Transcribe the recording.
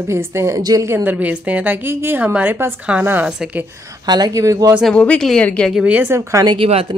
भेजते हैं, जेल के अंदर भेजते हैं ताकि कि हमारे पास खाना आ सके। हालांकि बिग बॉस ने वो भी क्लियर किया कि भैया सिर्फ खाने की बात।